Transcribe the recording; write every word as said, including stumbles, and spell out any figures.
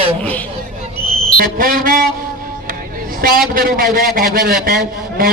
पूर्ण सात गडी मैदानात हजर होत आहेत. नऊ.